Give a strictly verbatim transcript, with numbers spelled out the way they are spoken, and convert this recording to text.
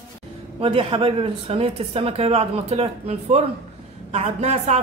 وادي يا حبايبي صينية السمكة بعد ما طلعت من الفرن، قعدناها ساعة.